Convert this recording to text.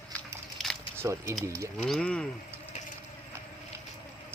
สดอีดี